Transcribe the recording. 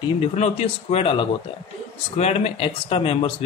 Team different होती है, squad अलग होता है। स्क्वाड में एक्स्ट्रा मेंबर्स भी।